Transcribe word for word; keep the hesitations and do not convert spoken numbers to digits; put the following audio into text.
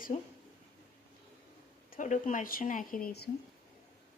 થોડુંક મરચું નાખી દઈશું.